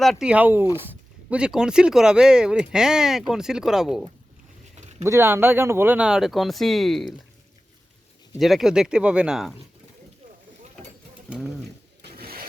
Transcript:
Tea house. বলছি conceal করাবে? বলি হ্যাঁ কনসিল করাবো। বলছি আন্ডারগ্রাউন্ড বলে না, ওটা কনসিল, যেটা কেউ দেখতে পাবে না। হুম।